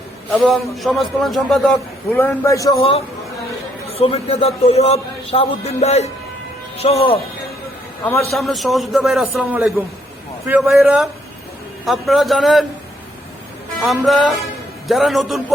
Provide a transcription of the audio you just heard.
এবং সমাজ কল্যাণ সম্পাদক হুলায়ন ভাই সহ শ্রমিক নেতা তৈয়ব শাহাবুদ্দিন ভাই সহ আমার সামনে সহযোদ্ধা ভাইরা, আসসালামু আলাইকুম। প্রিয় ভাইয়েরা, আপনারা জানেন আমরা যারা নতুন।